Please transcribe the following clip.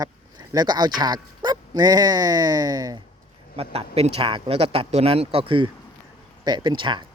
แล้วก็เอาฉากปั๊บเนี่ย มาตัดเป็นฉากแล้วก็ตัดตัวนั้นก็คือ แปะเป็นฉาก